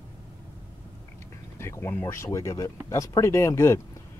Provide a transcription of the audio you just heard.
Take one more swig of it. That's pretty damn good.